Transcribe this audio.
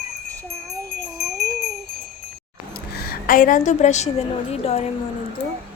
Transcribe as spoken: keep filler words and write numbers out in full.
ಐರಾಂದು brush ಇದೆ ನೋಡಿ, ಡೋರೆಮೋನಿದ್ದು.